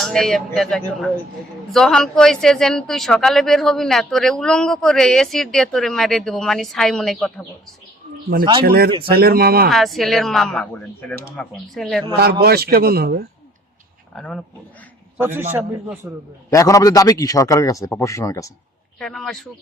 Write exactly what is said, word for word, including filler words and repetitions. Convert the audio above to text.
নেই বিটা যাইতো না। যখন কইছে যে তুই সকালে বের হবি না, তোরে উলঙ্গ করে এসিড দিয়ে তোরে মারে দেবো, মানে সাইমনে কথা বলছে। মানে ছেলের ছেলের মামা? হ্যাঁ, ছেলের মামা। ছেলের মামা। তার বয়স কেমন হবে? পঁচিশ ছাব্বিশ বছর হবে। এখন আপনাদের দাবি কি সরকারের কাছে বা প্রশাসনের কাছে? কেন আমার সুখ।